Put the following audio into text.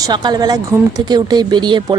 সকালবেলায় ঘুম থেকে উঠেই বেরিয়ে পড়লাম।